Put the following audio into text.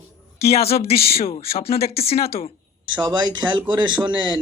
কি আজব দৃশ্য, স্বপ্ন দেখতেছি না তো? সবাই খেয়াল করে শোনেন।